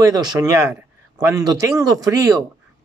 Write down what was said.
Puedo soñar. Cuando tengo frío.